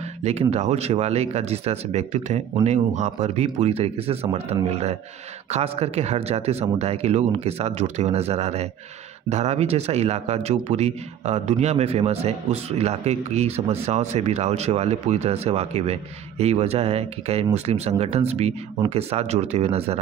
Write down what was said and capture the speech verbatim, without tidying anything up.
लेकिन राहुल शेवाले का जिस तरह से व्यक्तित्व है, उन्हें वहाँ पर भी पूरी तरीके से समर्थन मिल रहा है। खास करके हर जाति समुदाय के लोग उनके साथ जुड़ते हुए नजर आ रहे हैं। धारावी जैसा इलाका जो पूरी दुनिया में फेमस है, उस इलाके की समस्याओं से भी राहुल शेवाले पूरी तरह से वाकिफ़ है। यही वजह है कि कई मुस्लिम संगठन भी उनके साथ जुड़ते हुए नजर।